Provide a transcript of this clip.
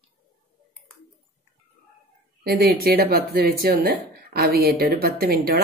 ഇത് ഇഡ്ഡലിയുടെ പാത്രത്തിൽ വെച്ച് ഒന്ന് ആവിയേറ്റ ഒരു 10 മിനിറ്റോളം.